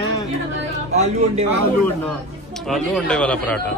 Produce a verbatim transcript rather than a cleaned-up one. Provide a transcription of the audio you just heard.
आलू अंडे वाला। आलू अंडा, आलू अंडे वाला पराठा।